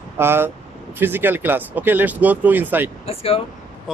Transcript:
Physical class. Okay, let's go to inside. Let's go.